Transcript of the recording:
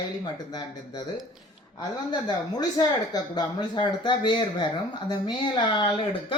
மட்டும்தான் இருந்தது. அது வந்து அந்த முழுசாக எடுக்கக்கூடாது. முழுசாக எடுத்தால் வேர் வரும். அந்த மேலால் எடுக்க.